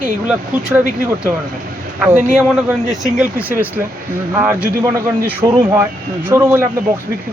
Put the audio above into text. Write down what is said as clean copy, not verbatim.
এগুলা খুচরা বিক্রি করতে পারবেন আপনি। নিয়ে মনে করেন যে সিঙ্গেল পিসে বেচলেন। আর যদি মনে করেন যে শোরুম হয়, শোরুম হলে আপনি বক্স বিক্রি।